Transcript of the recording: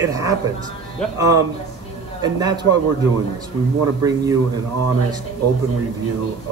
It happens. Yep. And that's why we're doing this. We want to bring you an honest, open review.